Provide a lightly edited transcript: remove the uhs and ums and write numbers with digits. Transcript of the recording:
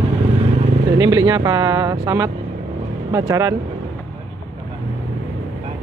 Ini miliknya Pak Samad Bajaran.